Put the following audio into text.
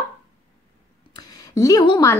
اللي هما.